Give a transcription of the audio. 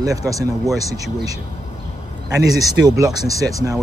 Left us in a worse situation? And is it still blocks and sets now?